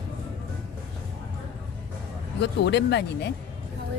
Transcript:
이것도 오랜만이네.